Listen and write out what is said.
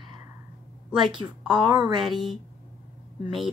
Like you've already made.